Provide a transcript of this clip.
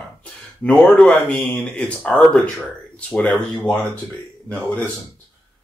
Nor do I mean it's arbitrary. It's whatever you want it to be. No, it isn't.